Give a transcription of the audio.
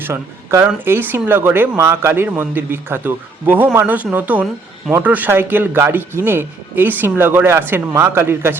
কারণ এই সিমলাগড়ে মা কালীর মন্দির বিখ্যাত। বহু মানুষ নতুন মোটর সাইকেল গাড়ি কিনে এই সিমলাগড়ে আসেন মা কালীর কাছে।